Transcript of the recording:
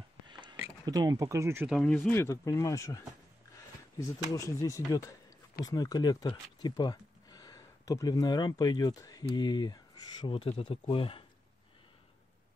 Потом вам покажу, что там внизу. Я так понимаю, что из-за того, что здесь идет впускной коллектор, типа топливная рампа идет, и что вот это такое.